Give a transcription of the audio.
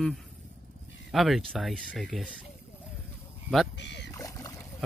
Average size, I guess. But